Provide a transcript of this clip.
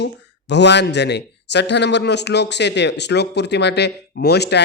ભવાન જને. છઠ્ઠા નંબરનો શ્લોક છે તે શ્લોક પૂર્તિ માટે મોસ્ટ.